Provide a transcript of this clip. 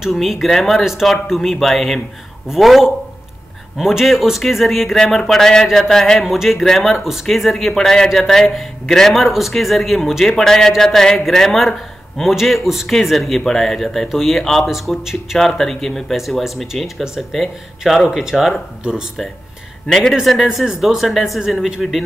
To me, grammar is taught to me by him. वो मुझे उसके जरिए ग्रामर पढ़ाया जाता है, मुझे ग्रामर उसके जरिए पढ़ाया जाता है, ग्रामर उसके जरिए मुझे पढ़ाया जाता है, ग्रामर मुझे उसके जरिए पढ़ाया जाता है। तो ये आप इसको चार तरीके में पैसिव वॉइस में चेंज कर सकते हैं, चारों के चार दुरुस्त है। Negative sentences, those sentences in which we deny